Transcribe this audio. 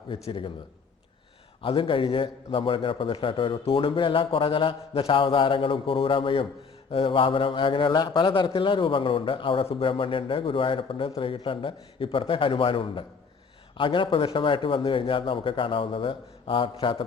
വെച്ചിരിക്കുന്നത്. അതും കഴിഞ്ഞ് നമ്മളിങ്ങനെ പ്രദക്ഷിണമായിട്ട് വരും. തൂണുമ്പിലെല്ലാം കുറേ ചില ദശാവതാരങ്ങളും കുറൂരമ്മയും വാമനം അങ്ങനെയുള്ള പലതരത്തിലുള്ള രൂപങ്ങളുണ്ട്. അവിടെ സുബ്രഹ്മണ്യുണ്ട്, ഗുരുവായൂരപ്പുണ്ട്, ശ്രീകൃഷ്ണനുണ്ട്, ഇപ്പുറത്തെ ഹനുമാനുണ്ട്. അങ്ങനെ പ്രദക്ഷിണമായിട്ട് വന്നു കഴിഞ്ഞാൽ നമുക്ക് കാണാവുന്നത് ആ ക്ഷേത്ര.